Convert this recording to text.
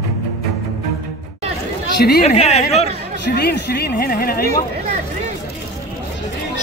شيرين هنا هنا، شيرين شيرين هنا هنا، أيوه.